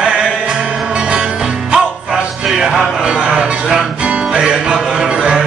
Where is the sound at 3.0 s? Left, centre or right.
Centre.